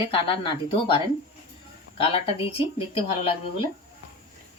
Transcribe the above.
Colour না দিতেও পারেন, কালারটা দিয়েছি দেখতে ভালো লাগবে বলে।